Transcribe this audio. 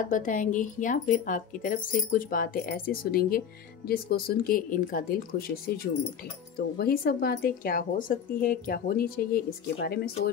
बताएंगे या फिर आपकी तरफ से कुछ बातें ऐसी सुनेंगे जिसको सुन के इनका दिल खुशी से झूम उठे। तो वही सब बातें क्या हो सकती है, क्या होनी चाहिए, इसके बारे में सोच।